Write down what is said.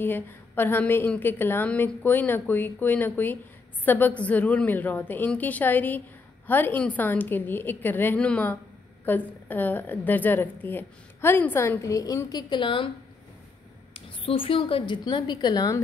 है और हमें इनके कलाम में कोई ना कोई सबक ज़रूर मिल रहा होता है। इनकी शायरी हर इंसान के लिए एक रहनुमा का दर्जा रखती है। हर इंसान के लिए इनके कलाम, सूफ़ियों का जितना भी कलाम।